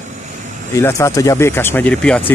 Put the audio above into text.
Illetve hát ugye a Békásmegyeri piaci.